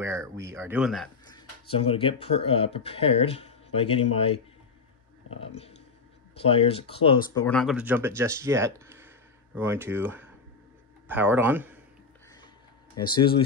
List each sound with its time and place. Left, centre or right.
0.0 s speech: centre
1.3 s speech: centre
6.3 s speech: centre
12.9 s speech: centre